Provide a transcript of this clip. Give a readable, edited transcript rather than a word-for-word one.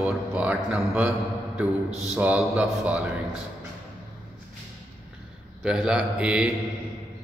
Part number 2, solve the followings. पहला ए।